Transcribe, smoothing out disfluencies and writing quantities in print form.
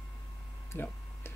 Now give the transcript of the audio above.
Yeah.